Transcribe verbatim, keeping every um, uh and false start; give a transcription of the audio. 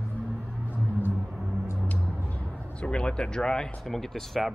So we're gonna let that dry, then we'll get this fabric.